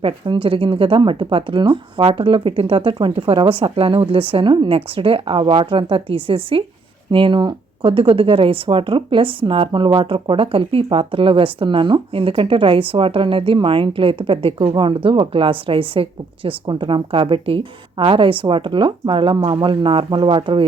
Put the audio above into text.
పెట్టడం జరిగింది కదా మట్టి పాత్రలను. వాటర్లో పెట్టిన తర్వాత 24 అవర్స్ అట్లానే వదిలేసాను. నెక్స్ట్ డే ఆ వాటర్ అంతా తీసేసి నేను కొద్ది కొద్దిగా rice water plus normal water కూడా కలిపి ఈ పాత్రలో వేస్తున్నాను. ఎందుకంటే రైస్ వాటర్ అనేది మా ఇంట్లో అయితే పెద్ద ఎక్కువగా ఉండదు, ఒక గ్లాస్ రైసే కుక్ చేసుకుంటున్నాం కాబట్టి ఆ రైస్ వాటర్లో మరలా మామూలు నార్మల్ వాటర్.